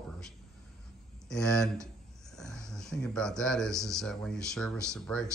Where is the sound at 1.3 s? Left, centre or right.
Centre.